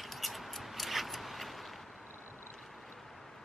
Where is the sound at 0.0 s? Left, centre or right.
Centre.